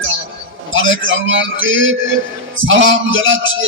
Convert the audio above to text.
তারেক রহমানকে সালাম জানাচ্ছি।